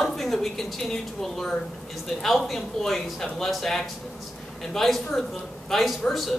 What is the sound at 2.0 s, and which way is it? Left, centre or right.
Speech, centre.